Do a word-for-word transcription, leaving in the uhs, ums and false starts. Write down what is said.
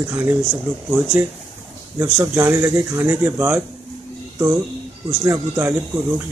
खाने में सब लोग पहुँचे। जब सब जाने लगे खाने के बाद तो उसने अबू तालिब को रोक।